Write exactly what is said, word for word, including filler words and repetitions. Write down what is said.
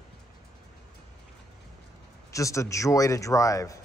Just a joy to drive.